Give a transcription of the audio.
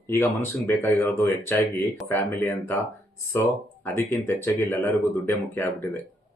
ಈಗ ಮನುಷ್ಯಂಗೆ ಬೇಕಾಗಿರೋದು ಹೆಚ್ಚಾಗಿ ಫ್ಯಾಮಿಲಿ ಅಂತ. ಸೊ ಅದಕ್ಕಿಂತ ಹೆಚ್ಚಾಗಿ ಇಲ್ಲೆಲ್ಲರಿಗೂ ದುಡ್ಡೇ ಮುಖ್ಯ ಆಗ್ಬಿಟ್ಟಿದೆ.